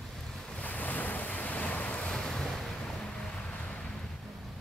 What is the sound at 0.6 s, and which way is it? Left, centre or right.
Waves, left.